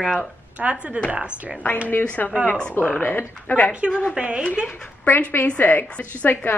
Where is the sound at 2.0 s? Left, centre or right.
Left.